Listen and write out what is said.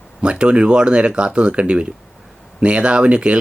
മറ്റവൻ ഒരുപാട് നേരം കാത്തു നിൽക്കേണ്ടി വരും. നേതാവിന്.